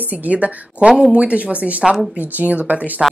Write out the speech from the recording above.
Em seguida, como muitas de vocês estavam pedindo para testar.